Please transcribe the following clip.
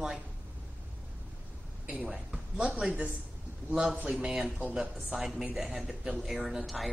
Like, anyway, luckily this lovely man pulled up beside me that had to fill air in a tire.